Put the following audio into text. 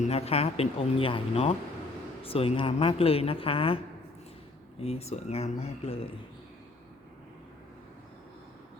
นะคะ เป็นองค์ใหญ่เนาะ สวยงามมากเลยนะคะ นี่สวยงามมากเลย